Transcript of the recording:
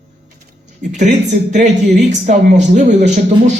І 33-й рік став можливий лише тому, що